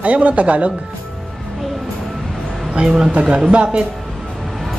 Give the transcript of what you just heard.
Ayaw mo ng Tagalog? Ayaw. Ayaw mo ng Tagalog. Bakit?